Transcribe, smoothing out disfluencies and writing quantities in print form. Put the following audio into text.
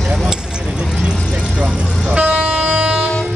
Everyone should get a good cheese texture on this stuff.